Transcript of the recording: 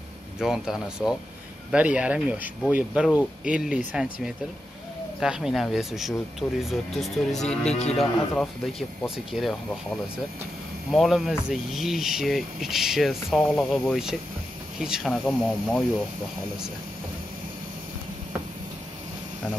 Jon tana sog', 1,5 yosh, bo'yi 1,50 santimetr, taxminan вес i shu 430-450 kilo atrofida kelib qolsa kerak, xudo xohlasa. Molimizni yeyishi, ichishi, sog'lig'i bo'yicha hech qanaqa muammo yo'q, xudo xohlasa. Mana.